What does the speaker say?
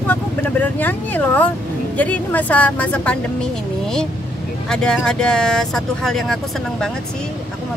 Aku benar-benar nyanyi loh. Jadi ini masa pandemi ini ada satu hal yang aku senang banget sih. Aku.